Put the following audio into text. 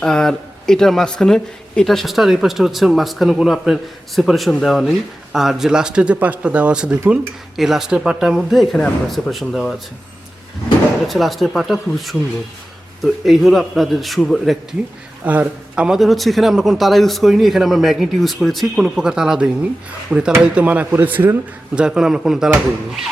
আর এটার মাঝখানে এটা আর এই পাশটা হচ্ছে মাঝখানে কোনো আপনার সেপারেশন দেওয়া নেই। আর যে লাস্টের যে পাশটা দেওয়া আছে দেখুন, এই লাস্টের পার্টটার মধ্যে এখানে আপনার সেপারেশন দেওয়া আছে। এটা হচ্ছে লাস্টের পার্টটা খুবই সুন্দর। তো এই হলো আপনাদের শু র্যাকটি। আর আমাদের হচ্ছে এখানে আমরা কোনো তালা ইউজ করিনি, এখানে আমরা ম্যাগনেট ইউজ করেছি, কোনো প্রকার তালা দেইনি। উনি তালা দিতে মানা করেছিলেন, যার কারণে আমরা কোনো তালা দিইনি।